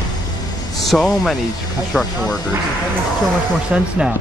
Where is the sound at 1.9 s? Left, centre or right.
Centre.